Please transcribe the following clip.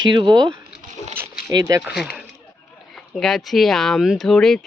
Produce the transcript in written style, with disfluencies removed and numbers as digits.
ছিঁড়বো। এই দেখো গাছে আম ধরে।